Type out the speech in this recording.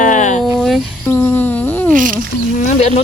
ย เดี๋ยวหนู